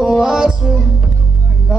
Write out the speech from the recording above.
Want you.